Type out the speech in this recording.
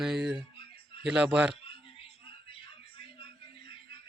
हिला भार.